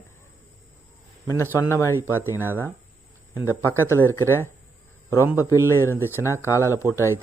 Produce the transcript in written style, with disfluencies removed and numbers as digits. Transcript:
முன்ன சொன்ன மாதிரி பார்த்தீங்கன்னா தான் இந்த பக்கத்தில் இருக்கிற ரொம்ப பில்லு இருந்துச்சுன்னா காலால் போட்டு.